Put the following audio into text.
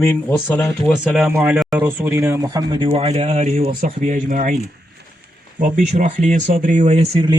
Ve salatu ve selamu ala Resulina Muhammed ve ala alihi ve sahbihi ecma'in. Rabbi şrah li sadri ve yessir li.